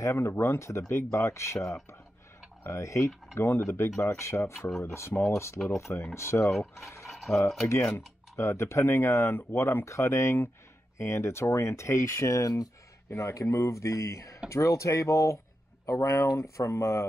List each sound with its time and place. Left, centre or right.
0.0 s speech: left
4.6 s speech: centre
4.8 s speech: left
6.5 s speech: centre
7.1 s stir: centre
7.6 s speech: left